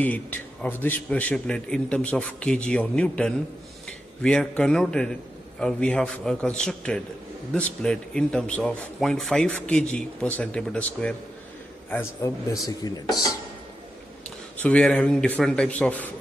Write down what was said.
Weight of this pressure plate in terms of kg or Newton, we have converted or we have constructed this plate in terms of 0.5 kg per centimeter square as a basic units. So we are having different types of